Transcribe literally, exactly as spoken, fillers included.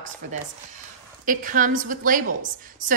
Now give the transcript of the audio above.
For this. It comes with labels. So